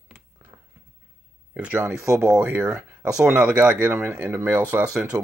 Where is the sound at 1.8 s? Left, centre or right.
Right.